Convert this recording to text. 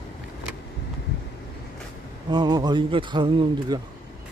아, 어딘가 다른 놈들이야.